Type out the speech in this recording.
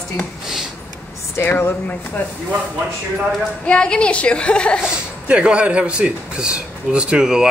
Stare all over my foot. You want one shoe, Nadia? Yeah, give me a shoe. Yeah, go ahead, have a seat, because we'll just do the